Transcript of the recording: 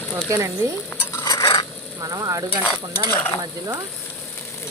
ఓకేనండి, మనం అడుగంటకుండా మధ్య మధ్యలో.